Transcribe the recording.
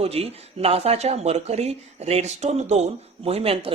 रोजी नासाच्या mercury redstone 2 मोहिमेअंतर्गत.